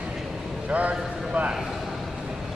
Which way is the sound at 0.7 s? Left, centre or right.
Right.